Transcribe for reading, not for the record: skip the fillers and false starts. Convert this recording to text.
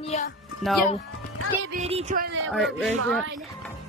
No. Yeah. Skibidi toilet. Alright, where is it?